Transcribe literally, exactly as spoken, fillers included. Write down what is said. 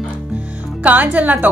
ಕಾಜಲ್ನ.